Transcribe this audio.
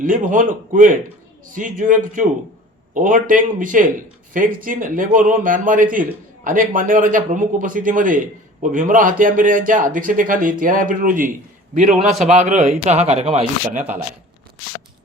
Lib होन कुएट, C जुएक चू, ओह tang Michel, फेग चिन lagoon व म्यानमार येथील अनेक मान्यवरांच्या प्रमुख उपस्थितीमध्ये व भीमराव हत्तीअंबिरे यांच्या अध्यक्षतेखाली 13 एप्रिल रोजी बी रघुनाथ सभागृह इथं हा कार्यक्रम आयोजित करण्यात आला आहे.